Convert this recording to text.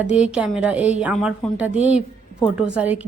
দিয়েই ক্যামেরা, এই আমার ফোনটা দিয়েই ফটো। আর।